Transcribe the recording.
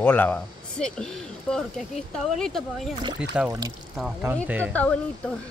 Bola, va. Sí, porque aquí está bonito para bañar. Sí, está bonito, está bastante. Bonito, está bonito.